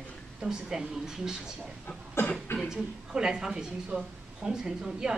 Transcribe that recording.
都是在明清时期的。也就后来曹雪芹说，红尘中要。